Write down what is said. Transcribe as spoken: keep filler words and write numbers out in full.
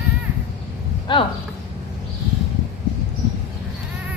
Oh.